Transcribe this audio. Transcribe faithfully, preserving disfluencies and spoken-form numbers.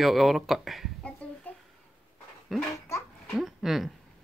や、柔らかい。やってみて。ん？いいか？うんうん。